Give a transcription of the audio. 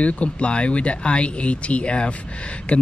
To comply with the IATF.